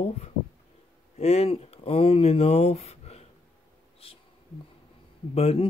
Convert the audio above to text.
Off and on and off button.